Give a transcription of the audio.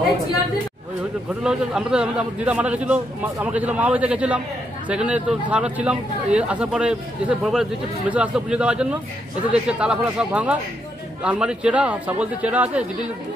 ওই ঘটনা হয়েছে, আমরা আমার দিদা মারা গেছিলো, আমরা গেছিলাম মা বাড়িতে গেছিলাম, সেখানে তো সারা রাত ছিলাম। আসার পরে এসে ভোরবেলা দেখছি মেসে আসলো পুজো দেওয়ার জন্য, এসে দেখছে তালা ফালা সব ভাঙা, আলমারি চেরা, সকল দিয়ে চেরা আছে, গ্রিল।